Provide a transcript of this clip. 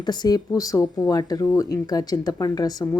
ఎంతసేపు సోపు వాటరు ఇంకా చింతపండు రసము.